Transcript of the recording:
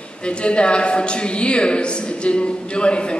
They did that for 2 years. It didn't do anything.